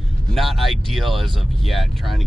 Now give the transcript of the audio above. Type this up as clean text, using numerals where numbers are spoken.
Not ideal as of yet. Trying to